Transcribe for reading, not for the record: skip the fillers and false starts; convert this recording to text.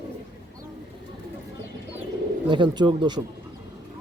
দেখেন চোখ দর্শক।